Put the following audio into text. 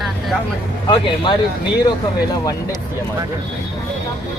Okay, మరి మీరు ఒకవేళ one day CM అయితే?